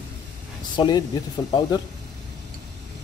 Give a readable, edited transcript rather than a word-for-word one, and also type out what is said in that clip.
Solid beautiful powder.